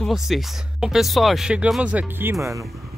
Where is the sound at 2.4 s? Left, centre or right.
Right.